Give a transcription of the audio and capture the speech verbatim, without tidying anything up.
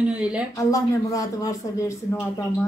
Öyle. Allah ne muradı varsa versin o adamı.